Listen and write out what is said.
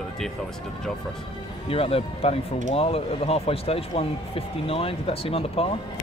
The death obviously did the job for us. You were out there batting for a while at the halfway stage, 159. Did that seem under par?